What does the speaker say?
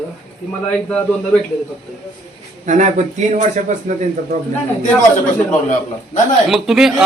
ती मला एकदा दोनदा भेटले होते फक्त. नाही नाही, पण 3 वर्षापासून त्यांचा प्रॉब्लेम. नाही, नाही. 3 वर्षापासून प्रॉब्लेम आपला. नाही नाही. मग तुम्ही.